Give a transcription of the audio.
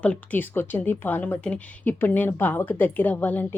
తీసుకొచ్చింది భానుమతిని. ఇప్పుడు నేను బావకు దగ్గర అవ్వాలంటే.